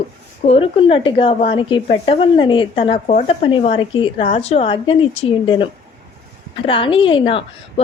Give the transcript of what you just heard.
కోరుకున్నట్టుగా వానికి పెట్టవలనని తన కోట పని వారికి రాజు ఆజ్ఞనిచ్చియుండెను. రాణి అయిన.